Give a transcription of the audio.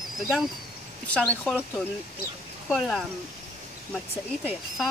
וגם אפשר לאכול אותו, כל המצעית היפה.